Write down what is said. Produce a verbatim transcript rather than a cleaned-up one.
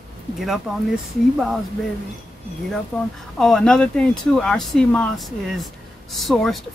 Get up on this sea moss, baby. Get up on. Oh, another thing too, our sea moss is sourced.